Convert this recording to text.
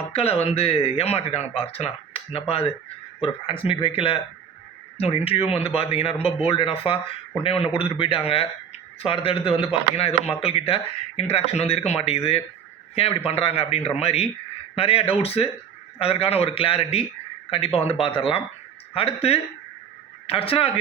மக்களை வந்து ஏமாற்றிட்டாங்கப்பா அர்ச்சனா. என்னப்பா அது, ஒரு ஃபேன்ஸ் மீட் வைக்கல, ஒரு இன்டர்வியூவும் வந்து பார்த்தீங்கன்னா ரொம்ப போல்டு எனஃபாக உடனே ஒன்று கொடுத்துட்டு போயிட்டாங்க. ஸோ அடுத்தடுத்து வந்து பார்த்தீங்கன்னா ஏதோ மக்கள்கிட்ட இன்ட்ராக்ஷன் வந்து இருக்க மாட்டேங்குது, ஏன் இப்படி பண்ணுறாங்க அப்படின்ற மாதிரி நிறையா டவுட்ஸு, அதற்கான ஒரு கிளாரிட்டி கண்டிப்பாக வந்து பார்த்துடலாம். அடுத்து அர்ச்சனாவுக்கு.